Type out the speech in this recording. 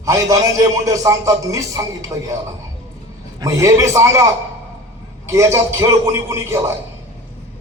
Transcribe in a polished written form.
आणि धनंजय मुंडे सांगतात मीच सांगितलं घ्यायला. मग हे बी सांगा की याच्यात खेळ कुणी कुणी केलाय.